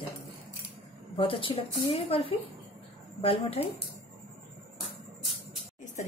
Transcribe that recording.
बहुत अच्छी लगती है ये बर्फी, बाल मिठाई। इस तरीके।